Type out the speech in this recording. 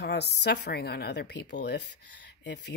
Cause suffering on other people if